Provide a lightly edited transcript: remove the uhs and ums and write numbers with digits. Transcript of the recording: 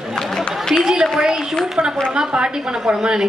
பிஜியில் போய் ஷூட் பண்ண போறோமா, பார்ட்டி பண்ண போறோமா?